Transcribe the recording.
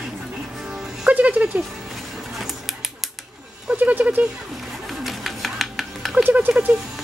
こっちこっちこっち。こっちこっちこっち。こっちこっちこっち。